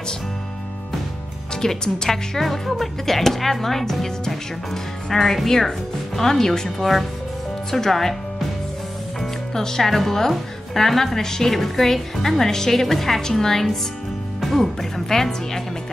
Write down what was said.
To give it some texture. Look how much, look at it, I just add lines and gives it texture. All right, we are on the ocean floor. So draw it. Little shadow below, but I'm not gonna shade it with gray. I'm gonna shade it with hatching lines. Ooh, but if I'm fancy, I can make that.